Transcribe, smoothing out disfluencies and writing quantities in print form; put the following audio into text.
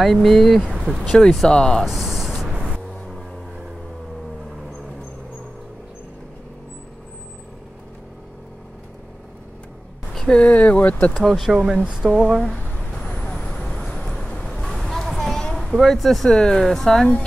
Me with chili sauce. Okay, we're at the Toshomen store. Thank.